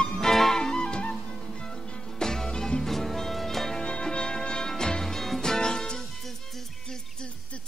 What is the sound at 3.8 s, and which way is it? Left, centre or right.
Music, left.